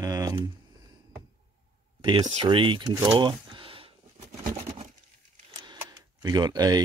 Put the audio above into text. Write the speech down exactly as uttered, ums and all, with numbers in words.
Um, P S three controller. We got a